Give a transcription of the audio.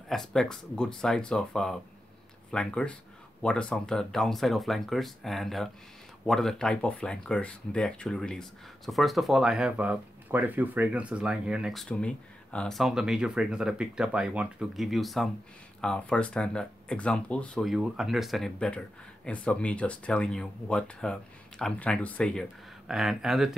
Aspects, good sides of flankers, what are some of the downside of flankers, and what are the type of flankers they actually release. So first of all, I have quite a few fragrances lying here next to me. Some of the major fragrances that I picked up, I wanted to give you some first-hand examples so you understand it better instead of me just telling you what I'm trying to say here. And another